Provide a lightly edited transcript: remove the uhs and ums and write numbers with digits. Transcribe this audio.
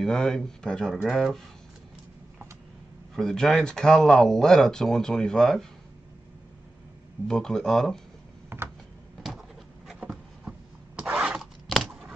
Patch autograph. For the Giants, Kyle Lauletta to 125. Booklet auto.